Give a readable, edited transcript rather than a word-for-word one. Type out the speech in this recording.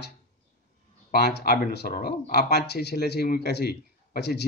5, આ બેનો સરવાળો, આ 5 છે છેલ્લે છે એ મૂક્યા છે. પછી.